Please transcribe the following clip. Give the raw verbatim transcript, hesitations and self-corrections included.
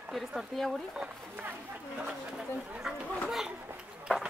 ¿Quieres tortilla, Uri?